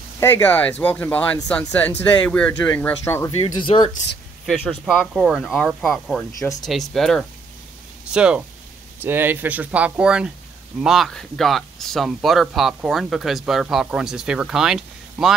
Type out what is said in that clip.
Hey guys, welcome to Behind the Sunset, and today we are doing restaurant review desserts. Fisher's Popcorn, our popcorn just tastes better. So, today, Fisher's Popcorn, Mock got some butter popcorn because butter popcorn is his favorite kind.